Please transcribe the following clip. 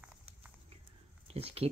Just keep